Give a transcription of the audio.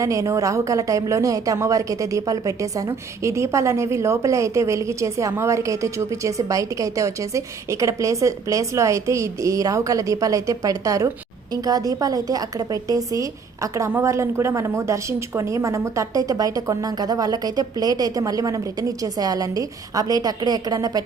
నేను రాహుకాల టైంలోనే అయితే అమ్మవారికి అయితే దీపాలు పెట్టేశాను. ఈ దీపాలు అనేవి లోపలే అయితే వెలిగిచేసి అమ్మవారికి అయితే చూపించేసి బయటికి అయితే వచ్చేసి ఇక్కడ ప్లేస్లో అయితే ఈ రాహుకాల దీపాలు అయితే పెడతారు. ఇంకా దీపాలు అయితే అక్కడ పెట్టేసి అక్కడ అమ్మవార్లను కూడా మనము దర్శించుకొని మనము తట్టు అయితే బయట కొన్నాం కదా, వాళ్ళకైతే ప్లేట్ అయితే మళ్ళీ మనం రిటర్న్ ఇచ్చేసేయాలండి. ఆ ప్లేట్ అక్కడే ఎక్కడన్నా.